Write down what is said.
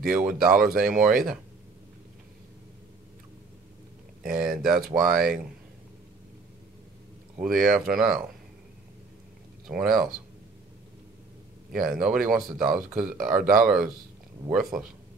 Deal with dollars anymore either. And that's why, who they after now? Someone else. Yeah, nobody wants the dollars because our dollar is worthless.